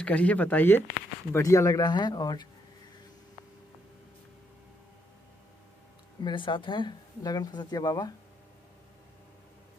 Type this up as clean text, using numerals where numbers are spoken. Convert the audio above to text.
करिए, बताइए, बढ़िया लग रहा है। और मेरे साथ हैं लगन फसतिया बाबा।